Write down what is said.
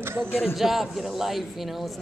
Go get a job, get a life, you know. It's